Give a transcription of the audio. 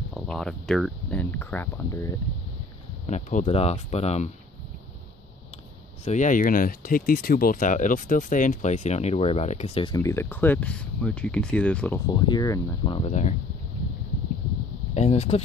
A lot of dirt and crap under it when I pulled it off. But so yeah, you're gonna take these two bolts out. It'll still stay in place. You don't need to worry about it because there's gonna be the clips, which you can see there's a little hole here and there's one over there. And those clips